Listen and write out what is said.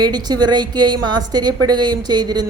പേടിച്ച് വിറയ്ക്കുകയും ആശ്ചര്യപ്പെടുകയും ചെയ്തിരുന്നു.